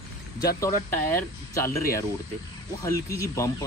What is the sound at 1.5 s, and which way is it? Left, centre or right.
Speech, centre.